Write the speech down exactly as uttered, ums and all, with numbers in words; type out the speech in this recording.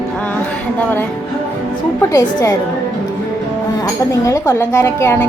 എന്താ പറയുക, സൂപ്പർ ടേസ്റ്റായിരുന്നു. അപ്പം നിങ്ങൾ കൊല്ലംകാരൊക്കെ ആണെങ്കിൽ.